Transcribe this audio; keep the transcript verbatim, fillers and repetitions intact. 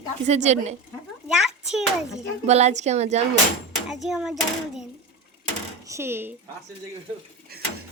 কিসের জন্যে? যাচ্ছি বলছি। বল, আজকে আমার জন্মদিন। আজকে আমার জন্মদিন। সে।